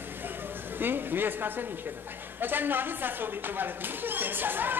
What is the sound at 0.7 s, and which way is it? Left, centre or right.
Speech, right.